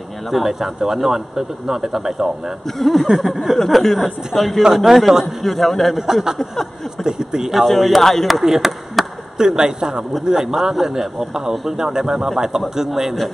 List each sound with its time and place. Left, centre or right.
0.3 s speech: centre
2.8 s speech: centre
3.2 s speech: centre
3.5 s speech: centre
4.7 s speech: centre
5.4 s speech: centre
6.3 s a sound: centre
7.1 s speech: right
7.6 s speech: centre
8.5 s chop: centre
9.4 s speech: right